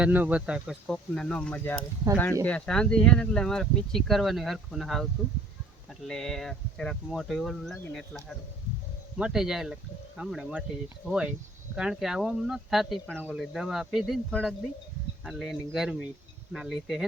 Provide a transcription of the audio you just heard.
ન બતાવે પછી કોકને ન મજા આવે, કારણ કે આ ચાંદી છે ને એટલે મારે પીછી કરવાની હરખું ના આવતું, એટલે જરાક મોટું ઓલું લાગે ને એટલે સારું મટી જાય. એટલે હમણાં મટી જઈશ હોય, કારણ કે આ ઓમ નથી થતી, પણ ઓલી દવા પીધી ને થોડાક દી એટલે એની ગરમી ના લીધે.